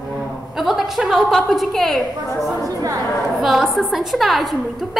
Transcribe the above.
Eu vou ter que chamar o Papa de quê? Vossa Santidade. Vossa Santidade, muito bem.